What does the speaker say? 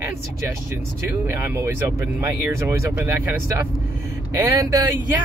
And suggestions too. I'm always open. My ears are always open to that kind of stuff. And yeah.